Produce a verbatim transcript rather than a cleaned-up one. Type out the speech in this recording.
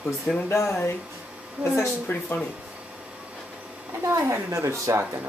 Who's gonna die? That's actually pretty funny. I know I had another shotgun.